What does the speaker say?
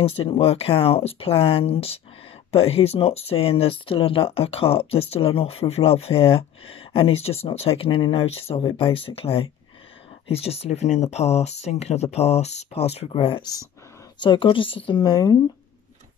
Things didn't work out as planned, but he's not seeing there's still a cup, there's still an offer of love here, and he's just not taking any notice of it, basically. He's just living in the past, thinking of the past, past regrets. So, Goddess of the Moon.